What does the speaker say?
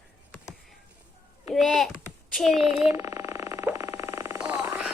Ve çevirelim.